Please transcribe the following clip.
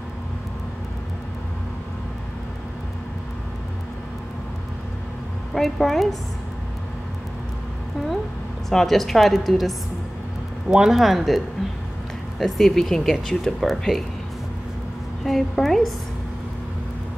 Right, Bryce? So I'll just try to do this one-handed. Let's see if we can get you to burp. Hey, Bryce.